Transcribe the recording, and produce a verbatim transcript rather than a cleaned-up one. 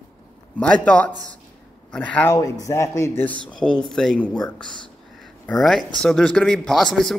My thoughts on how exactly this whole thing works. All right, so there's gonna be possibly some